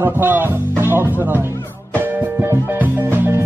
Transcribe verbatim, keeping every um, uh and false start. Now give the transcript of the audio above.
A part of tonight.